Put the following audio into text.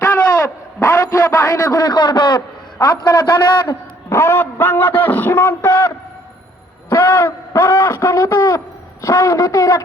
কেন ভারতীয় বাহিনী গুলি করবে? আপনারা জানেন, ভারত বাংলাদেশ সীমান্তের যে পররাষ্ট্র নীতি, সেই নীতির।